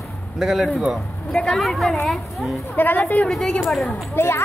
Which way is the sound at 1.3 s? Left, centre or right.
Centre.